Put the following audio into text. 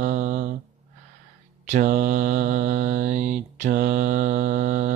Jai Jai.